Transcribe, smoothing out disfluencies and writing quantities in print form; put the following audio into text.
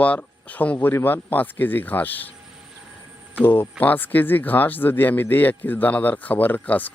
সমপরিমাণ 5 কেজি ঘাস। তো 5 কেজি ঘাস যদি আমি দিই, 1 কেজি দানাদার খাবারের কাজ।